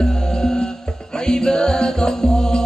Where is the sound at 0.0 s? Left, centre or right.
Left.